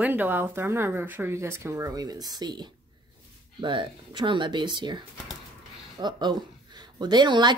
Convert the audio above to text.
Window out there. I'm not really sure you guys can really even see. But I'm trying my best here. Uh-oh. Well, they don't like